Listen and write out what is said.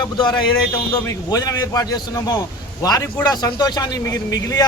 ద్వారా ఏదైతే ఉందో మీకు భోజనం ఏర్పాటు చేస్తున్నామో వారికి కూడా సంతోషాన్ని మిగిలి.